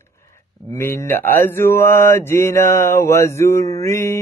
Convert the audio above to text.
من أزواجنا وذرياتنا.